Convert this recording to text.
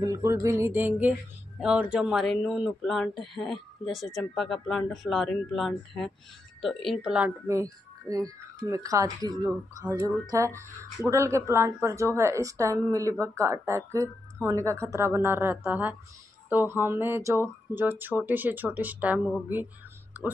बिल्कुल भी नहीं देंगे। और जो हमारे new new plant हैं, जैसे चंपा का plant, flowering plant है, तो इन प्लांट में खाद की जो खास ज़रूरत है। गुड़हल के प्लांट पर जो है इस टाइम मिलीबग का अटैक होने का ख़तरा बना रहता है, तो हमें जो छोटी से छोटी स्टेम होगी।